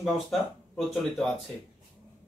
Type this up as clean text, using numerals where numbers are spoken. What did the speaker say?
ব্যবস্থা প্রচলিত আছে।